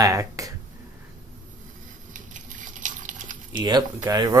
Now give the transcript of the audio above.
Yep, got it.